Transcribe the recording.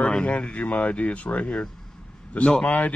Already handed you my ID. It's right here. This is my ID.